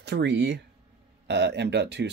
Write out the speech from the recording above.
Three M.2